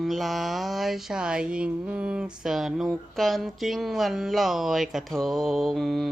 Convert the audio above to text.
หลายชายหญิง สนุกกันจริงวันลอยกระทง